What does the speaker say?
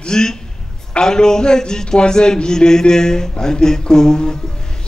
Dit à l'orée du troisième millénaire, bandeko.